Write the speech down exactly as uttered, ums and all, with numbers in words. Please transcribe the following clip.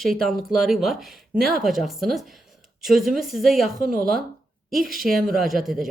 Şeytanlıkları var. Ne yapacaksınız? Çözümü size yakın olan ilk şeye müracaat edeceksiniz.